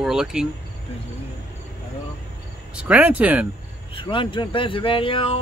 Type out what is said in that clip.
We're looking. Scranton. Scranton, Pennsylvania.